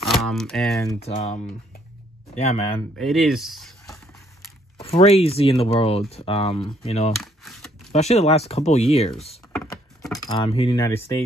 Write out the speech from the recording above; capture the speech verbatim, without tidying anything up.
Um, and, um, yeah, man, it is crazy in the world, um, you know, especially the last couple years, um, here in the United States.